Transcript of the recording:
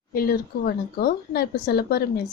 எல்லோருக்கும் வணக்கம். நான் இப்போ சொல்ல போகிற.